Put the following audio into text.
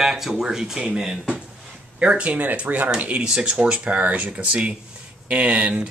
Back to where he came in. Eric came in at 386 horsepower, as you can see, and